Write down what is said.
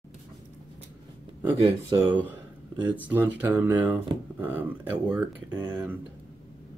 Okay, so it's lunchtime now at work, and